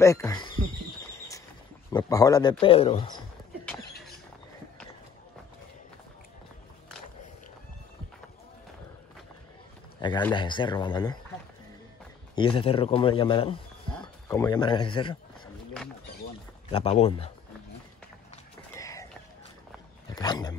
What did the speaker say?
Pesca. Los pajolas de Pedro. Es grande ese cerro, mamá, ¿no? ¿Y ese cerro cómo le llamarán? ¿Cómo llamarán a ese cerro? La Pavona. La Pavona. Es grande,